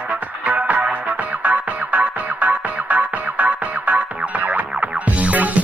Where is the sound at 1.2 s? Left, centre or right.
Right.